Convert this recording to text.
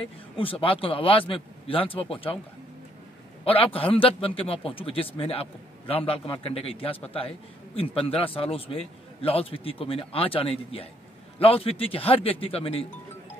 उस बात को आवाज़ में विधानसभा पहुंचाऊंगा और आपका हमदर्द बन के वहाँ पहुंचूंगा। जिस मैंने आपको रामलाल मारकंडे का इतिहास पता है, इन 15 सालों में लाहौल स्पीति को मैंने आँच आने दिया है। लाहौल स्पीति के हर व्यक्ति का मैंने।